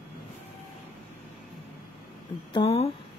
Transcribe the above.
Dans.